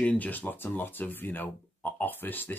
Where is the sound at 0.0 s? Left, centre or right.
Centre.